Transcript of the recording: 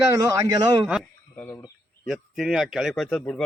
ಹಂಗೆಲ್ಲ ಎತ್ತೀನಿ, ಆ ಕೆಳಗೆ ಹೋಯ್ತದ ಬಿಡ್ಬೇಡ.